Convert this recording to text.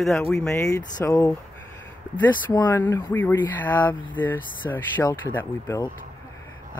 That we made. So this one, we already have this shelter that we built.